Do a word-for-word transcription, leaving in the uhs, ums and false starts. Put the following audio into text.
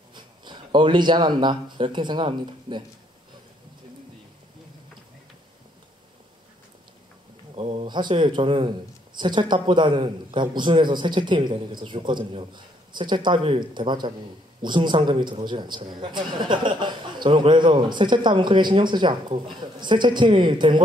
어울리지 않았나 이렇게 생각합니다. 네. 어, 사실 저는 세체탑보다는 그냥 우승해서 세체팀이 되는 게 더 좋거든요. 세체탑이 돼봤자 뭐 우승 상금이 들어오진 않잖아요. 저는 그래서 세체탑은 크게 신경 쓰지 않고 세체팀이 된 거.